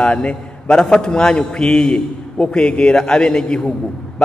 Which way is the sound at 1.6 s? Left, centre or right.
Centre.